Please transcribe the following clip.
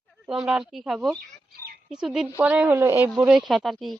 তো আমরা আর কি খাবো? কিছুদিন পরে হলো এই বড়ই ক্ষেত আর কি।